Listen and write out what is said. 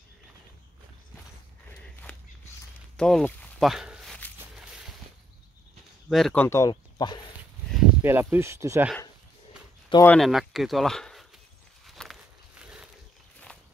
Tolppa. Verkon tolppa. Vielä pystyssä. Toinen näkyy tuolla.